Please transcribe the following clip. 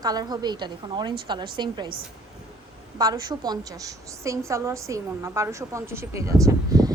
Colour হবে এইটা দেখুন, orange colour, same price 1250, same salwar same ওড়না, 1250-এ পেয়ে যাচ্ছেন।